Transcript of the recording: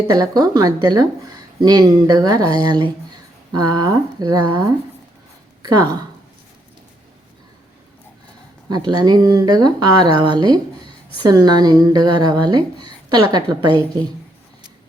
తలకు మధ్యలో నిండుగా రాయాలి. ఆ రా క అట్లా నిండుగా ఆ రావాలి. సున్నా నిండుగా రావాలి. తలకట్ల పైకి.